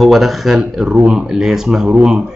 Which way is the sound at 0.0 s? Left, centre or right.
Centre.